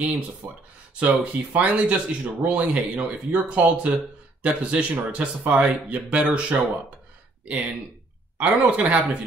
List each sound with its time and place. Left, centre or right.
0.4 s speech: right
0.9 s speech: right
8.4 s speech: centre